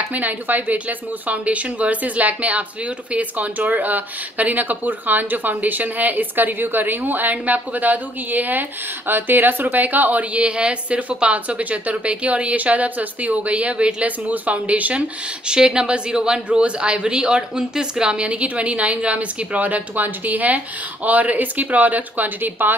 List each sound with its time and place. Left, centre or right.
0.1 s speech: right